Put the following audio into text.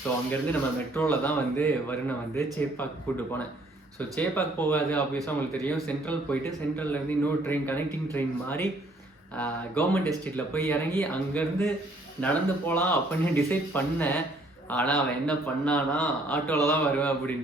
So அங்கேருந்து நம்ம மெட்ரோவில் தான் வந்து வருணை வந்து சேப்பாக் கூப்பிட்டு போனேன். ஸோ சேப்பாக் போகாது ஆப்வியஸாக உங்களுக்கு தெரியும். சென்ட்ரல் போயிட்டு சென்ட்ரல்லேருந்து இன்னொரு train, connecting train மாதிரி கவர்மெண்ட் எஸ்டேட்டில் போய் இறங்கி அங்கேருந்து நடந்து போகலாம் அப்படின்னு டிசைட் பண்ணேன். ஆனால் அவன் என்ன பண்ணான்னா ஆட்டோவில் தான் வருவேன் அப்படின்னு.